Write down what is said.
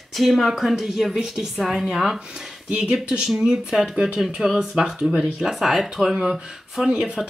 Thema könnte hier wichtig sein, ja. Die ägyptischen Nilpferdgöttin Töres wacht über dich. Lasse Albträume von ihr.